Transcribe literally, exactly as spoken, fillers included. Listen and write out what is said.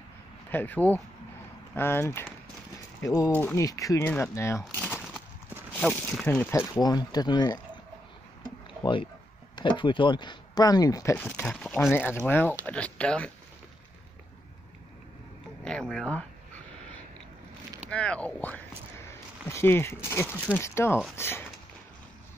Petrol, and it all needs tuning up now. Helps to turn the petrol on, doesn't it? Right, petrol is on. Brand new petrol tap on it as well. I just done. There we are. Now, let's see if, if this one starts.